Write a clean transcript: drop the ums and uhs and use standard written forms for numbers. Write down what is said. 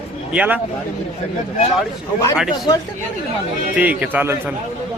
याला 250. ठीक आहे, चालेल चालेल.